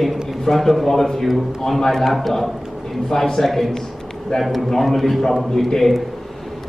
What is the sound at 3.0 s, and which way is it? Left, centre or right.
A man's voice, centre.